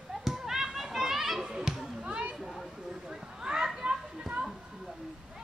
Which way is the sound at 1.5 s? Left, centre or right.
Centre.